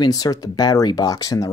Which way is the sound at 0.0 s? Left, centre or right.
Centre.